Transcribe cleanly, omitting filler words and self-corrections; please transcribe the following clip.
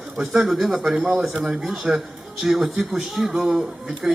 Ось ця людина переймалася найбільше, чи оці кущі до відкриття.